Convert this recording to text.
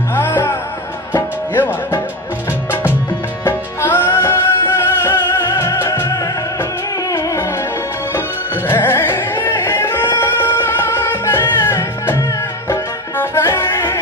हाँ, ये बात।